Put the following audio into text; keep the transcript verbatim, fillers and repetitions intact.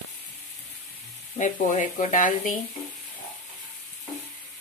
मैं पोहे को डाल दी।